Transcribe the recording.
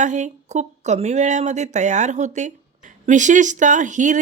आहे. खूप कमी वेळामध्ये तयार होते. विशेषतः ही.